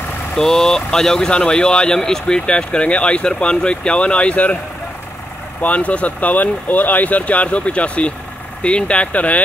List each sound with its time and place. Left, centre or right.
0.4 s speech: centre
5.6 s speech: left